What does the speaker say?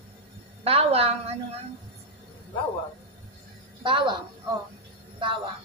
Bawang, ano nga? Bawang. Bawang, oh. Bawang.